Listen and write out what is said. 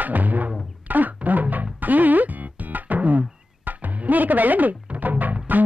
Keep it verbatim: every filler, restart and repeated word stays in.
మీరు ఇక వెళ్ళండి.